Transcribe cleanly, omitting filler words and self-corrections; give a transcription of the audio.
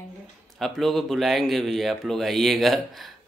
आप लोगों को बुलाएंगे भी, आप लोग आइएगा।